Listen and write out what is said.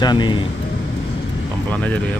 Nih, pelan-pelan aja deh ya.